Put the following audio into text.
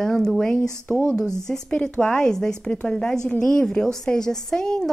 Em estudos espirituais da espiritualidade livre, ou seja, sem